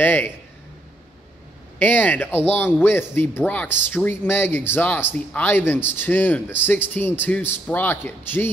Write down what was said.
And along with the Brock Street Meg exhaust, the Ivans tune, the 16-2 sprocket, G